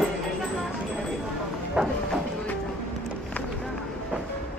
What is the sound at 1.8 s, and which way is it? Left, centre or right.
Speech, right.